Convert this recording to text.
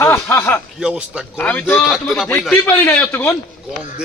কি অবস্থা? আমি তো তোমাকে দেখতেই পারি না এতক্ষণ। গন্ধে।